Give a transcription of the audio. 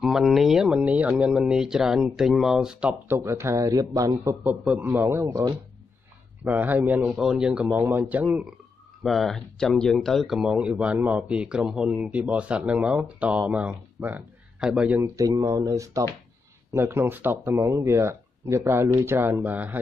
Money អត់មាន money ច្រើនទិញមក stock ទុកថារៀបបានពឹបពឹបពឹបហ្មងបងប្អូនបាទហើយមានបងប្អូនយើងកំងមកអញ្ចឹងបាទចាំយើងទៅកំងអីវ៉ាន់មកពីក្រុមហ៊ុនពីបរិស័ទហ្នឹងមកតមកបាទហើយបើយើងទិញមកនៅ stock នៅក្នុង stock ត្មងវាប្រើលុយច្រើនបាទ។